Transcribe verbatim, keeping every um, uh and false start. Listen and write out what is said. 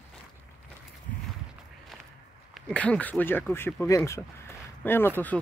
Gang słodziaków się powiększa. No ja no to są.